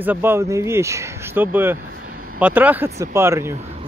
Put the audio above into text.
Забавная вещь, чтобы потрахаться парню.